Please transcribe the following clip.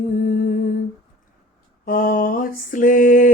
ആ.